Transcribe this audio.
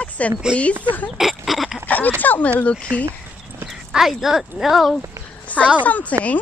Accent, please. Can you tell me, Lucky? I don't know. Say something.